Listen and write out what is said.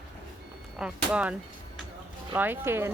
ออกก่อน 100 เค